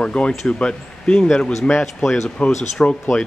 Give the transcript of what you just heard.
Weren't going to, but being that it was match play as opposed to stroke play,